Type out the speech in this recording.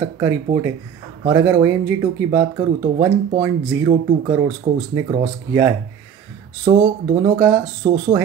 तक का रिपोर्ट है। और अगर OMG 2 की बात करूँ तो 1.02 करोड़ को उसने क्रॉस किया है। सो दोनों का सो है।